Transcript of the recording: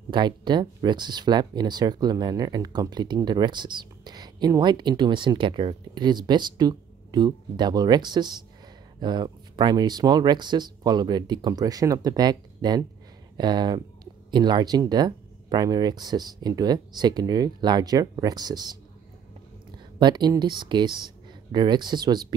Guide the rhexis flap in a circular manner and completing the rhexis. In white intumescent cataract, it is best to do double rhexis, primary small rhexis followed by decompression of the bag, then enlarging the primary rhexis into a secondary larger rhexis. But in this case, the rhexis was